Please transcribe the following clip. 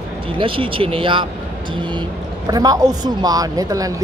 ဒီလက်ရှိအခြေအနေကဒီပထမအုပ်စုမှာနယ်သာလန်